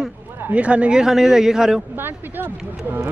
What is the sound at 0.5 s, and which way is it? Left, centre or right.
Speech, right.